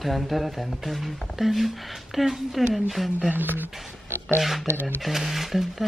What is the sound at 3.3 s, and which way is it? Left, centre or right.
Speech, right.